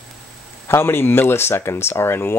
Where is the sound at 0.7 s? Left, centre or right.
Left.